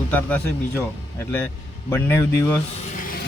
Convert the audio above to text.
ઉતારતા છે બીજો, એટલે બંને દિવસ.